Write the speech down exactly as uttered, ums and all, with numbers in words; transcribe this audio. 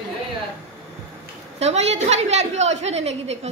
समझ ये तुम्हारी बहन बेहोश होने लगी, देखो।